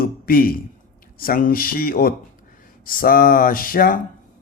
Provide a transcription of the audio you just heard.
비, 쌍시옷, 사샤.